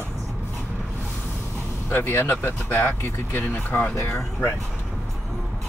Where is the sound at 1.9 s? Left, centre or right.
Left.